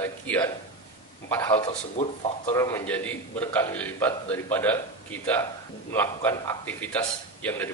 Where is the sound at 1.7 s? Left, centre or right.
Left.